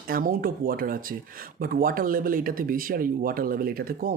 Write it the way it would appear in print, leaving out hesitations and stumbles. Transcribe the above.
Amount of water আছে, but water level এটাতে বেশি আর এই ওয়াটার লেভেল এটাতে কম।